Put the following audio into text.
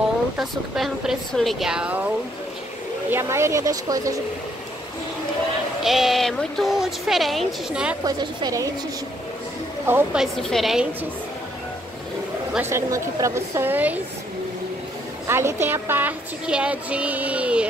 Tá super num preço legal. E a maioria das coisas é muito diferentes, né? Coisas diferentes, roupas diferentes. Mostrando aqui pra vocês. Ali tem a parte que é de